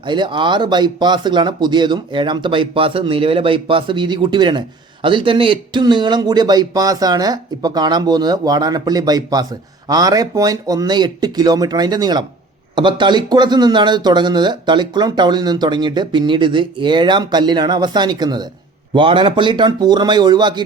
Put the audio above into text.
അതിൽ 6 ബൈപ്പാസുകളാണ് പുതിയതും 7ാമത്തെ ബൈപ്പാസ് നിലവിലെ ബൈപ്പാസ് വീതി കൂട്ടി വരികയാണ്. അതിൽ തന്നെ ഏറ്റവും നീളം കൂടിയ ബൈപ്പാസാണ് ഇപ്പോൾ കാണാൻ പോകുന്നത് വാടാനപ്പള്ളി ബൈപ്പാസ്. 6.18 കിലോമീറ്ററാണ് അതിന്റെ നീളം. അപ്പോൾ തളിക്കുളത്ത് നിന്നാണ് ഇത് തുടങ്ങുന്നത്. തളിക്കുളം ടൗണിൽ നിന്ന് തുടങ്ങിയിട്ട് പിന്നീട് ഇത് 7-ാം കല്ലിലാണ് അവസാനിക്കുന്നത്. വാടാനപ്പള്ളി ടൗൺ പൂർണ്ണമായി ഒഴിവാക്കി.